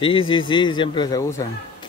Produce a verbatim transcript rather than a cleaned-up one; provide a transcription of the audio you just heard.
Sí, sí, sí, siempre se usa.